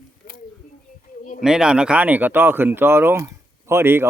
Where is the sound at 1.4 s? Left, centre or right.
Centre; by 4.1 s right.